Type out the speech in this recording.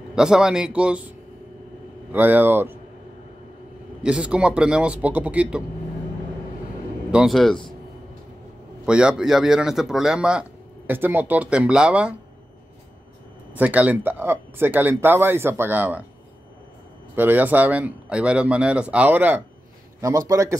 Los abanicos, radiador. Y así es como aprendemos poco a poquito. Entonces, pues ya vieron este problema. Este motor temblaba, se calentaba y se apagaba. Pero ya saben, hay varias maneras. Ahora, nada más para que